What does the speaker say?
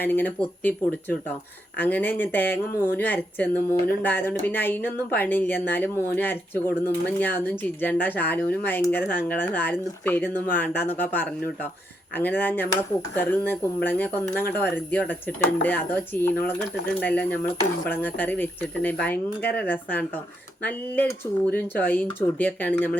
ഞാനിങ്ങനെ പൊത്തി പൊടിച്ചു കേട്ടോ. അങ്ങനെ ഞാൻ തേങ്ങ മോനും അരച്ചെന്ന്, മോനും ഉണ്ടായതുകൊണ്ട് പിന്നെ അതിനൊന്നും പണിയില്ല. എന്നാലും മോനും അരച്ചു കൊടുന്നു. ഉമ്മ ഞാൻ ഒന്നും ചിജ്ജണ്ട, ശാലുവിനും ഭയങ്കര സങ്കടം, ശാലൊന്നും ഉപ്പേരൊന്നും വേണ്ടെന്നൊക്കെ പറഞ്ഞു കേട്ടോ. അങ്ങനെ നമ്മളെ കുക്കറിൽ നിന്ന് കുമ്പളങ്ങയൊക്കെ ഒന്നങ്ങോട്ട് ഒരതി ഉടച്ചിട്ടുണ്ട്. അതോ ചീനമുളക് ഇട്ടിട്ടുണ്ടല്ലോ, നമ്മൾ കുമ്പളങ്ങ കറി വെച്ചിട്ടുണ്ടെങ്കിൽ ഭയങ്കര രസമാണ് കേട്ടോ. നല്ലൊരു ചൂരും ചൊയയും ചൊടിയൊക്കെയാണ് നമ്മൾ.